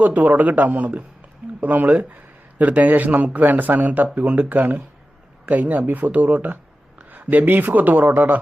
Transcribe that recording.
കൊത്തു പൊറോട്ട കിട്ടാൻ പോണത്. അപ്പോൾ നമ്മൾ എടുത്തതിന് ശേഷം നമുക്ക് വേണ്ട സാധനങ്ങൾ തപ്പിക്കൊണ്ട് നിൽക്കുകയാണ്. കഴിഞ്ഞ ബീഫ് കൊത്തു പൊറോട്ട, ദേ ബീഫ് കൊത്തു പൊറോട്ട കേട്ടോ.